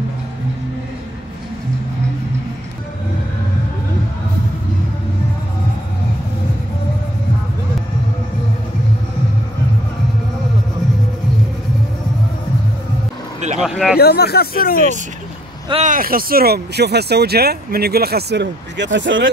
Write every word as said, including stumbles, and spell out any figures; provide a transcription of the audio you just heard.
نلعب. اليوم اخسرهم. آه خسرهم. شوف هسه وجهه من يقول اخسرهم. إيش قد خسرت؟